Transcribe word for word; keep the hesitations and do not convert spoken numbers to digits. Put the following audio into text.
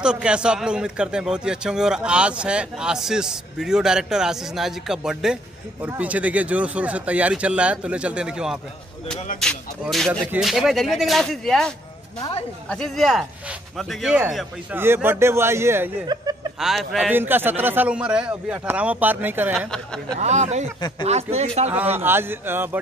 तो कैसा आप लोग, उम्मीद करते हैं बहुत ही अच्छे होंगे। और आज है आशीष वीडियो डायरेक्टर आशीष नायक जी का बर्थडे और पीछे देखिए जोरों शोरों से तैयारी चल रहा है, तो ले चलते हैं देखिए वहाँ पे। और इधर देखिए ए भाई दरिया देख आशीष भैया, आशीष भैया ये बर्थडे बॉय ये है, ये हाय फ्रेंड। अभी इनका सत्रह साल उम्र है, अभी अठारहवां पार नहीं करे हैं। हाँ भाई, आज तो एक साल हाँ, आज।